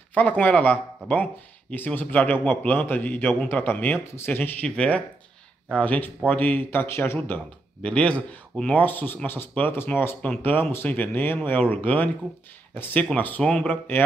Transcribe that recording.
Fala com ela lá, tá bom? E se você precisar de alguma planta, de algum tratamento, se a gente tiver, a gente pode estar te ajudando, beleza? Nossas plantas nós plantamos sem veneno, é orgânico, é seco na sombra, é